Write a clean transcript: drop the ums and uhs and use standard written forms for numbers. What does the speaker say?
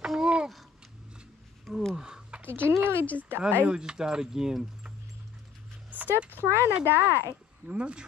Did you nearly just die? I nearly just died again. Stop trying to die. I'm not